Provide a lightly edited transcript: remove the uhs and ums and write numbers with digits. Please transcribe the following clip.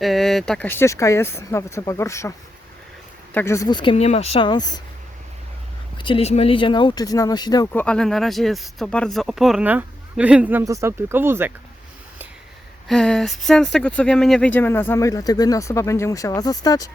Taka ścieżka jest, nawet chyba gorsza. Także z wózkiem nie ma szans. Chcieliśmy Lidzie nauczyć na nosidełku, ale na razie jest to bardzo oporne, więc nam został tylko wózek. Z psem, z tego co wiemy, nie wyjdziemy na zamek, dlatego jedna osoba będzie musiała zostać.